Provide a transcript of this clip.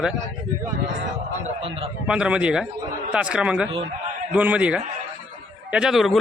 15मध्ये आहे का? तास क्रमांक 2मध्ये आहे का? याच्यात.